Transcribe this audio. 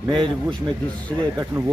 مےٚ ییٚلہِ وٕچھ، مےٚ ڈِسپلے پٮ۪ٹھ۔